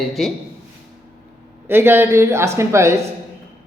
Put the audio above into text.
এই গাড়িটির asking price.